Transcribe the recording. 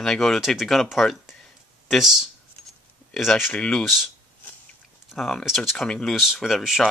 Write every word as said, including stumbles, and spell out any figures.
And I go to take the gun apart, this is actually loose. Um, it starts coming loose with every shot.